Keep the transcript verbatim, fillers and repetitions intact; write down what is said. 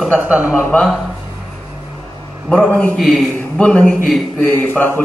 Kata nomor ba borok nangi ki bun nangi ki peraku.